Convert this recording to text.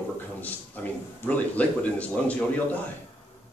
Overcomes, I mean, really liquid in his lungs, he'll die.